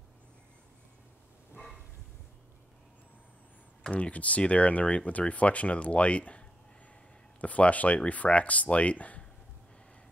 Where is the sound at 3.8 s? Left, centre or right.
Left.